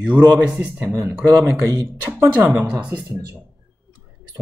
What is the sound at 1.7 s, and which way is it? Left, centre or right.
Speech, right.